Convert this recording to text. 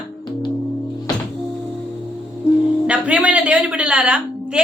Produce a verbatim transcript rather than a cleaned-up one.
నా ప్రియమైన దేవుని బిడ్డలారా.